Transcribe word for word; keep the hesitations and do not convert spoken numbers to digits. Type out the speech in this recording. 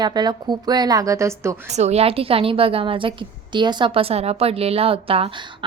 आपल्याला खूप वेळ लागत असतो. सो या ठिकाणी बघा, माझा किती असा पसारा पडलेला होता.